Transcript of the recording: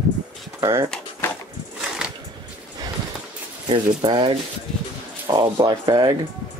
Alright. Here's a bag, all black bag.